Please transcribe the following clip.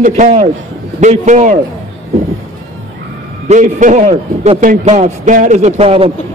The card before the thing pops. That is a problem.